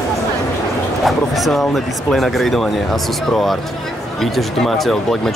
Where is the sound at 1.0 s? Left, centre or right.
Centre.